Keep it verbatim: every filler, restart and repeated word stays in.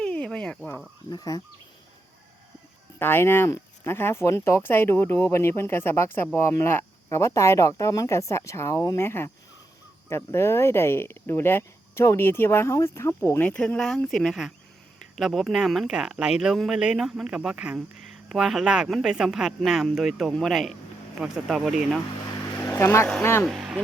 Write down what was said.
บ่อยากเว้านะคะ ตายน้ำนะคะ ฝนตกใส่ดูดูบัดนี้เพิ่นก็สะบักสะบอมละก็บ่ตายดอกแต่ว่ามันก็สะเฉาแหมค่ะ ก็เลยได้ดูแลโชคดีที่ว่าเฮาเฮาปลูกในเทิงล่างสิแหมค่ะ ระบบน้ำมันก็ไหลลงไปเลยเนาะมันก็บ่ขังเพราะว่ารากมันไปสัมผัสน้ำโดยตรงบ่ได้พวกสตรอเบอรี่เนาะ ก็มักน้ำ